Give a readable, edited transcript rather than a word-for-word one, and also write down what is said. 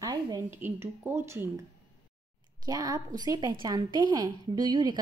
I went into coaching. क्या आप उसे पहचानते हैं? Do you